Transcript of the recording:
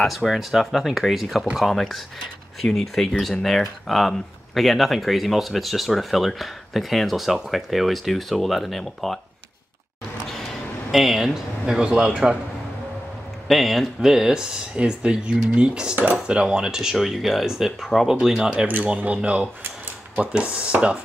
Glassware and stuff, nothing crazy, couple comics, a few neat figures in there. Again, nothing crazy, most of it's just sort of filler. The cans will sell quick, they always do, so will that enamel pot. And there goes the loud truck. And this is the unique stuff that I wanted to show you guys that probably not everyone will know what this stuff